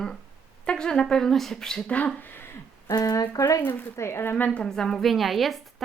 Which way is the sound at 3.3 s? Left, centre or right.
Left.